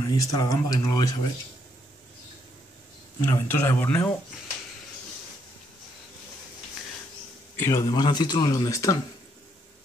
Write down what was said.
Ahí está la gamba, que no lo vais a ver. Una ventosa de Borneo. Y los demás ancestros no sé dónde están.